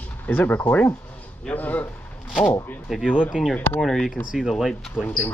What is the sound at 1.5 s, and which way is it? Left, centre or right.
Speech, left.